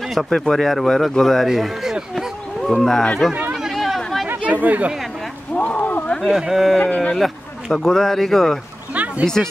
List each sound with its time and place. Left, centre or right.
0.1 s a man's voice: centre
3.5 s chatter: centre
4.4 s speech: right
5.6 s a sound: left
6.2 s speech: centre
8.9 s a sound: right
9.2 s speech: centre